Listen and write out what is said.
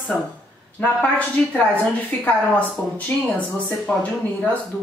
Na parte de trás, onde ficaram as pontinhas, você pode unir as duas.